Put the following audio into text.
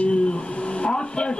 Oxford.